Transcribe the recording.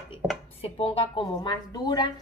se ponga como más dura.